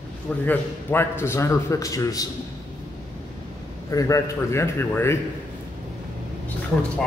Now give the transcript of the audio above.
Looking at black designer fixtures. Heading back toward the entryway, there's a coat closet.